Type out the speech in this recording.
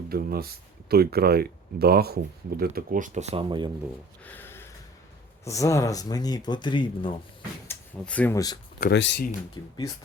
Де в нас той край даху буде також та сама яндова. Зараз мені потрібно оцим ось красивеньким.